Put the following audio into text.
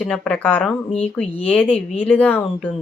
ప్రకారం మీకు ఏది వీలుగా ఉంటుందో.